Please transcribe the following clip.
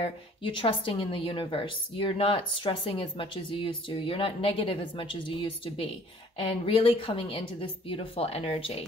You're trusting in the universe. You're not stressing as much as you used to. You're not negative as much as you used to be, and really coming into this beautiful energy.